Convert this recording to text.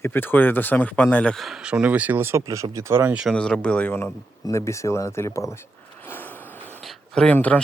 І підходять до самих панелек, щоб не висіли соплі, щоб дітвора нічого не зробила і воно не бісило, не теліпалось. Риємо.